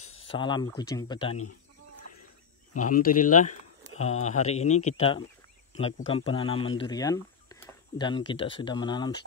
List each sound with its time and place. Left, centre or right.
0.0 s a sound: left
0.3 s speech: centre
2.8 s speech: left